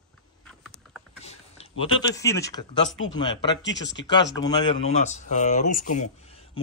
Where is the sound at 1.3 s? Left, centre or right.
Left.